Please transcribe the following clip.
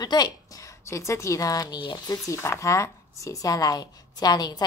不对？所以这题呢，你也自己把它写下来。嘉玲在。